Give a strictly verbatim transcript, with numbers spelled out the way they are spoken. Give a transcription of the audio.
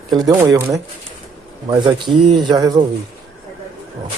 Que ele deu um erro, né? Mas aqui já resolvi. Ó.